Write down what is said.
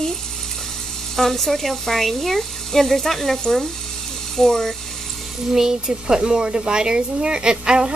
Swordtail fry in here, and there's not enough room for me to put more dividers in here, and I don't